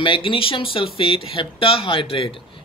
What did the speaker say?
Magnesium sulfate heptahydrate.